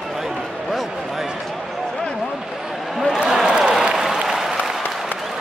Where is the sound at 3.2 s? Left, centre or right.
Centre.